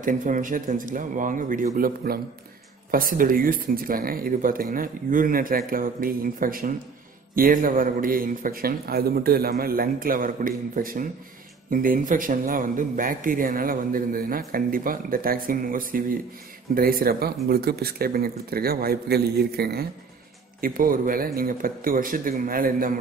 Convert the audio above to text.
Information தெரிஞ்சுக்கலாம். வாங்க வீடியோக்குள்ளே போகலாம். ஃபஸ்ட் இதோட யூஸ் தெரிஞ்சுக்கலாங்க. இது பார்த்தீங்கன்னா யூரினரி ட்ராக்ல வரக்கூடிய இன்ஃபெக்ஷன், இயரில் வரக்கூடிய இன்ஃபெக்ஷன், அது மட்டும் இல்லாமல் லங்க்கில் வரக்கூடிய இன்ஃபெக்ஷன். இந்த இன்ஃபெக்ஷன்லாம் வந்து பாக்டீரியானால வந்துருந்ததுன்னா கண்டிப்பாக இந்த டாக்ஸிம் ஓ சிவி ட்ரை சிரப்பை உங்களுக்கு ப்ரிஸ்கிரைப் பண்ணி கொடுத்துருக்க வாய்ப்புகள் இருக்குங்க. இப்போது ஒரு வேளை நீங்கள் 10 வருஷத்துக்கு மேலே இருந்தால்